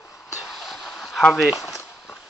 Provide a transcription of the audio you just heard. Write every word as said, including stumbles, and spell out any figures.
Have it.